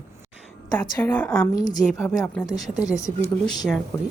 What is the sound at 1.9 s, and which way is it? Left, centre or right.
Speech, centre.